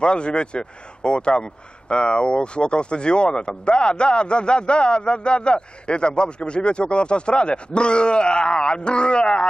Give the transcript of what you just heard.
Правда живете там около стадиона, там, да, да, да, да, да, да, да, да. Или там, бабушка, вы живете около автострады? Бра, бра.